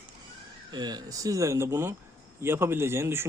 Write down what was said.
Sizlerin de bunu yapabileceğini düşünüyorum.